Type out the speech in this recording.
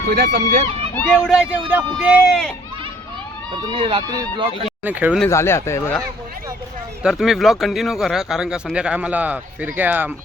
उद्या समजेल. फुगे उडवायचे उद्या, फुगे. तर तुम्ही रात्री ब्लॉग खेळून झाले आता हे बघा. तर तुम्ही ब्लॉग कंटिन्यू करा, कारण का संध्याकाळी आम्हाला फिरक्या.